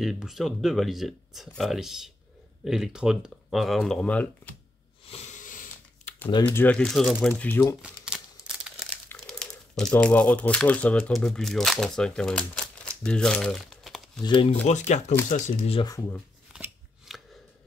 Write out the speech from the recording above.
Et booster de Valisette. Allez, électrode en rare normal. On a eu déjà quelque chose en point de fusion. Maintenant, on va voir autre chose, ça va être un peu plus dur, je pense, hein, quand même. Déjà une grosse carte comme ça, c'est déjà fou. Hein.